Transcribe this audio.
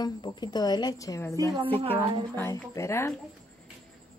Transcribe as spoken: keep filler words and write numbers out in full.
Un poquito de leche, ¿verdad? Sí, vamos Así que vamos a esperar.